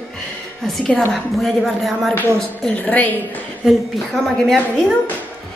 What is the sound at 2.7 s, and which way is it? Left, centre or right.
Speech, centre.